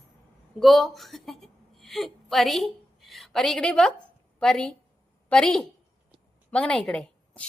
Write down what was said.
गो परी, परी इकडे बघ, परी, परी बघ ना इकडे.